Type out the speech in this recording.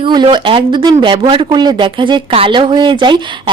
এগুলো এক দুদিন ব্যবহার করলে দেখা যায় কালো হয়ে যায়।